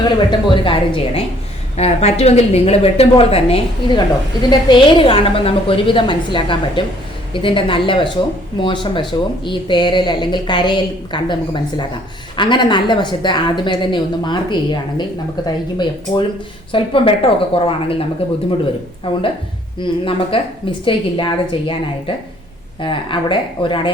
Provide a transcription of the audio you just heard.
നിങ്ങൾ വെട്ടുമ്പോൾ ഒരു കാര്യം ചെയ്യണേ, പറ്റുമെങ്കിൽ നിങ്ങൾ വെട്ടുമ്പോൾ തന്നെ ഇത് കണ്ടോ, ഇതിന്റെ തേര് കാണുമ്പോൾ നമുക്കൊരുവിധം മനസ്സിലാക്കാൻ പറ്റും ഇതിന്റെ നല്ല വശവും മോശം വശവും ഈ തേരൽ അല്ലെങ്കിൽ കരയിൽ കണ്ട് നമുക്ക് മനസ്സിലാക്കാം. അങ്ങനെ നല്ല വശത്ത് ആദ്യമേ തന്നെ ഒന്ന് മാർക്ക് ചെയ്യുകയാണെങ്കിൽ നമുക്ക് തയ്ക്കുമ്പോൾ എപ്പോഴും സ്വല്പം വെട്ടമൊക്കെ കുറവാണെങ്കിൽ നമുക്ക് ബുദ്ധിമുട്ട് വരും. അതുകൊണ്ട് നമുക്ക് മിസ്റ്റേക്ക് ഇല്ലാതെ ചെയ്യാനായിട്ട് അവിടെ ഒരടയാളം.